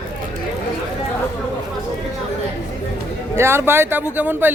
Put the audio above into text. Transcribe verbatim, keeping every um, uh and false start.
এ আর ভাই তাবু কেমন পাইলেন?